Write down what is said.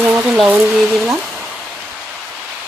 মতো লবণ দিয়ে দিলাম।